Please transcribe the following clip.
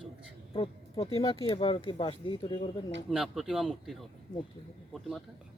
চলছে। প্রতিমা কি এবার কি বাঁশ দিয়েই তৈরি করবেন না? না, প্রতিমা মূর্তির হবে। মূর্তি হবে। প্রতিমাটা।